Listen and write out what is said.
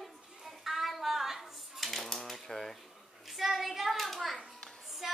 And I lost. Okay. So they go at one. So.